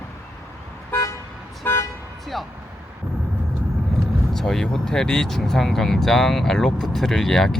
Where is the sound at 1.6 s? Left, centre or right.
Left.